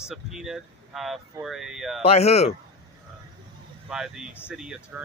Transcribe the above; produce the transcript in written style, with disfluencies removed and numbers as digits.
Subpoenaed for a... By who? By the city attorney.